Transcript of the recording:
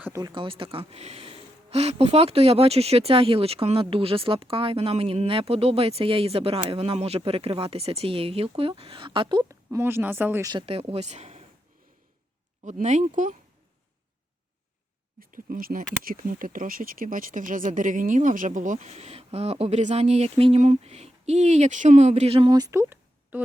Хатулька ось така. По факту я бачу, що ця гілочка, вона дуже слабка, і вона мені не подобається, я її забираю, вона може перекриватися цією гілкою. А тут можна залишити ось одненьку. Ось тут можна і чікнути трошечки, бачите, вже задерев'яніла, вже було обрізання як мінімум. І якщо ми обріжемо ось тут, то